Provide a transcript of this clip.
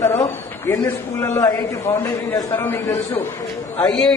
ఎన్ని స్కూళ్ళల్లో IIT foundation చేస్తారో మీకు తెలుసు.